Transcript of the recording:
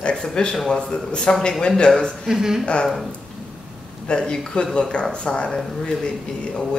Exhibition was that there were so many windows that you could look outside and really be aware.